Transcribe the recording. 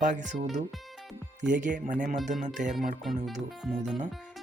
ಕಪ್ಪಾಗಿಸುವುದು ಹೇಗೆ, ಮನೆಮದ್ದನ್ನು ತಯಾರು ಮಾಡಿಕೊಳ್ಳುವುದು ಅನ್ನೋದನ್ನು.